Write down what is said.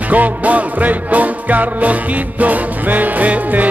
Como al rey Don Carlos V me.